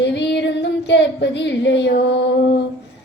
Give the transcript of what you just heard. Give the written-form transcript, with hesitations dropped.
இருந்தும் கேட்பதில்லையோ.